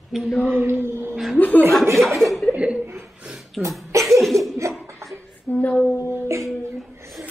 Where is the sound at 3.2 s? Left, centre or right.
Centre.